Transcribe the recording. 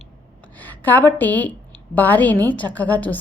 కాబట్టి భార్యని చక్కగా చూసుకో.